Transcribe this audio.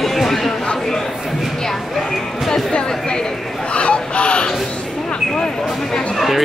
Yeah, that's so exciting. That what? Oh my gosh. There.